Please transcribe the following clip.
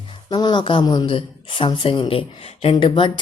നമ്മൾ നോക്കാൻ പോകുന്നത് സാംസങ്ങിന്റെ രണ്ട് ബഡ്ജറ്റ്.